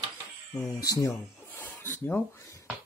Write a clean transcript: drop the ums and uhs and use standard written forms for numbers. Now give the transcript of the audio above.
Снял.